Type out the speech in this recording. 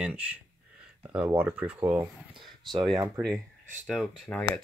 Inch waterproof coil. So yeah, I'm pretty stoked. Now I got